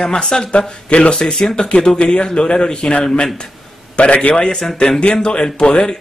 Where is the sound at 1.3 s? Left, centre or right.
Left.